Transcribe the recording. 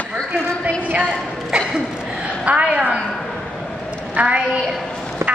Working on things yet? I